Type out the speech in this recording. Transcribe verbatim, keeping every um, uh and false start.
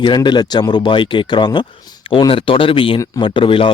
இரண்டு லட்சம் ரூபாய் கேட்குறாங்க. ஓனர் தொடர்பு எண் மற்றும் விழா.